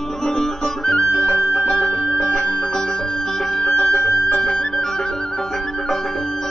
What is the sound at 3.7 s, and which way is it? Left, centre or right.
Flute, left.